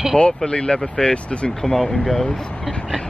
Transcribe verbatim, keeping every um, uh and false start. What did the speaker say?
Hopefully Leatherface doesn't come out and goes.